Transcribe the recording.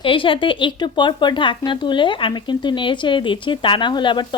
এই সাথে একটু পর পর ঢাকনা তুলে আমি কিন্তু নেড়ে চেড়ে দিচ্ছি, তা না হলে আবার।